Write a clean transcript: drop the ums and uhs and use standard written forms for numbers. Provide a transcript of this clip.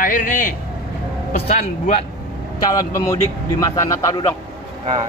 Akhir nih, pesan buat calon pemudik di masa Nataru dong. Nah,